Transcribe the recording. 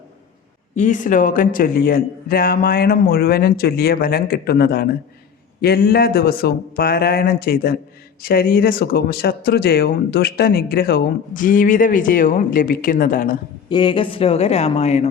ഈ ശ്ലോകം ചൊല്ലിയാൽ രാമായണം മുഴുവനും ചൊല്ലിയ ഫലം കിട്ടുന്നതാണ്. എല്ലാ ദിവസവും പാരായണം ചെയ്താൽ ശരീരസുഖവും ശത്രുജയവും ദുഷ്ടനിഗ്രഹവും ജീവിത വിജയവും ലഭിക്കുന്നതാണ്. ഏകശ്ലോക രാമായണം.